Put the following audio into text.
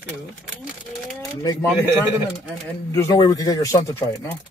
Thank you. Make mommy try them, and there's no way we could get your son to try it, no?